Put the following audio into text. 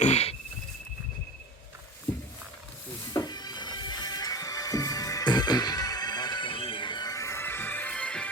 (no speech)